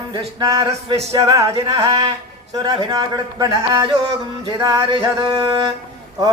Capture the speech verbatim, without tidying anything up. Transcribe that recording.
కృష్ణారస్విష్యవాజినః సురభినో కృత్పణ ఆయోగం చిదారిషదు.